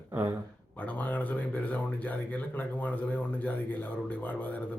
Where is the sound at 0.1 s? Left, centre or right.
Right.